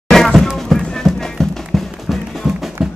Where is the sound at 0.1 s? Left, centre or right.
Centre.